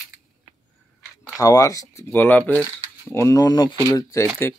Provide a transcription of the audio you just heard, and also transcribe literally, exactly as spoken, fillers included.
খাওয়ার গোলাপের অন্য অন্য ফুলের চাইতে।